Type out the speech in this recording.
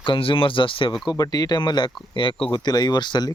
Consumers ಜಾಸ್ತಿ ಆಗಬೇಕು. But ಈ ಟೈಮಲ್ಲಿ ಯಾಕೋ ಗೊತ್ತಿಲ್ಲ, ಈ ವರ್ಷದಲ್ಲಿ.